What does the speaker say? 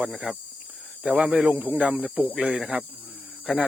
นะครับ แต่ว่าไม่ลงถุงดำเนี่ยปลูกเลยนะครับ ขนาด